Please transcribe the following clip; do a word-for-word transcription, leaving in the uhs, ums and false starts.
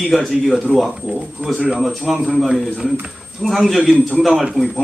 이의가 제기가 들어왔고 그것을 아마 중앙선관위에서는 통상적인 정당활동의